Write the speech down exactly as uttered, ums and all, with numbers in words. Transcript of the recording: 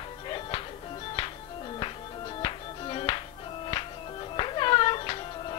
Đúng rồi.